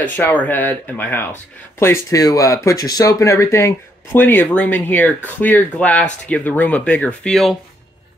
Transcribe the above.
Shower head in my house. Place to put your soap and everything. Plenty of room in here. Clear glass to give the room a bigger feel.